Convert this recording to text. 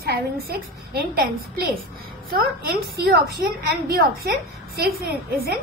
Having 6 in tens place. So in C option and B option, 6 is in